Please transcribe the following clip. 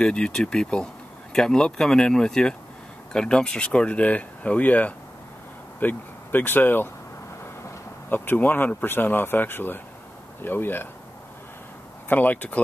Good, YouTube people. Captain Lope coming in with you. Got a dumpster score today. Oh yeah. Big, big sale. Up to 100% off actually. Oh yeah. Kind of like to collect.